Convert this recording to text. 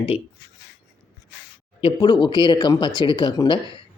ఎప్పుడు ఒకే రకం పచ్చడి కాకుండా.